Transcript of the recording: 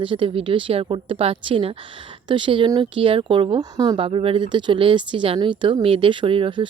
সাথে video share করতে পারছি না। তো সেজন্য কী আর করবো, হ্যাঁ, বাপের বাড়িতে তো চলে এসেছি, জানোই তো মেয়েদের শরীর অসুস্থ।